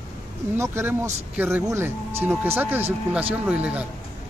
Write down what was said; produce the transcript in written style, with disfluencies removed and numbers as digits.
No queremos que regule, sino que saque de circulación lo ilegal.